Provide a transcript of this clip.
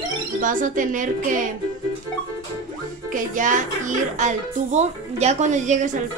Vas a tener que ya ir al tubo. Ya cuando llegues al